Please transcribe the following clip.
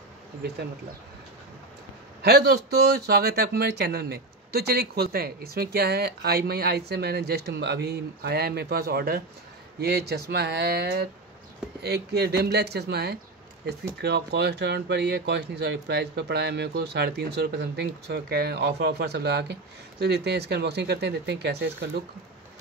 बिस्तर मतलब। हेलो दोस्तों, स्वागत है आपको मेरे चैनल में। तो चलिए खोलते हैं, इसमें क्या है। आई माई आई से मैंने जस्ट अभी आया है मेरे पास ऑर्डर। ये चश्मा है, एक डिम ब्लैक चश्मा है। इसकी कॉस्ट अराउंड पड़ी है, कॉस्ट नहीं सॉरी प्राइस पर पड़ा है मेरे को 350 रुपये समथिंग, ऑफर सब लगा के। तो देखते हैं, इसका अनबॉक्सिंग करते हैं, देखते हैं कैसे इसका लुक।